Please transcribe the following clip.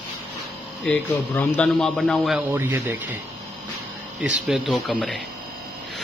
एक बरामदा नुमा बना हुआ है और ये देखें इस पे दो कमरे।